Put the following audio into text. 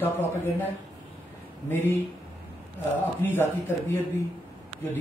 का प्रोपेगेंडा है। मेरी अपनी ज़ाती तरबियत भी जो।